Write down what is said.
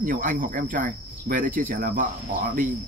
Nhiều anh hoặc em trai về đây chia sẻ là vợ bỏ đi.